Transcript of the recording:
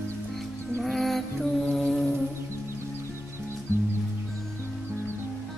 Matu.